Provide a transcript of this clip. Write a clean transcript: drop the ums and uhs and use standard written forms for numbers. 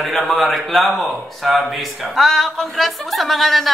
Kanilang mga reklamo sa Basecamp. Congrats po sa mga nanalo.